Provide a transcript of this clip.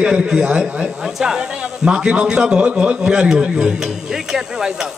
लेकर के आए। अच्छा, माँ की ममता बहुत बहुत प्यारी होती है। ठीक कहते भाई साहब।